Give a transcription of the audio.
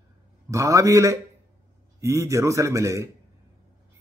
ഭാവിയിലെ ഈ ജെറൂസലമിലെ